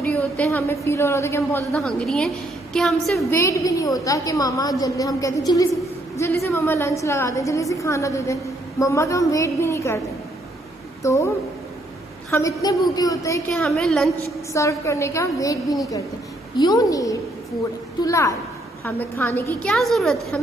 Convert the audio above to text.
होते हैं, हमें फील हो रहा होता है कि हम बहुत ज़्यादा हंग्री हैं, कि हमसे वेट भी नहीं होता कि मामा जल्दी, हम कहते हैं जल्दी से जल्दी से मम्मा लंच लगा दें, जल्दी से खाना दे दें, मम्मा का हम वेट भी नहीं करते। तो हम इतने भूखे होते हैं कि हमें लंच सर्व करने का वेट भी नहीं करते। You need food to live. हमें खाने की क्या ज़रूरत है?